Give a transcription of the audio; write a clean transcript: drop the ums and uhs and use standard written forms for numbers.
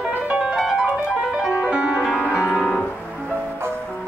(no speech)